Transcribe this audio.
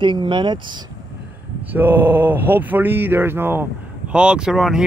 Minutes. So hopefully there's no hogs around here.